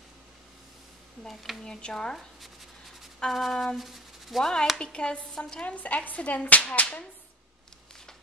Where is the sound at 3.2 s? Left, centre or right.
Centre.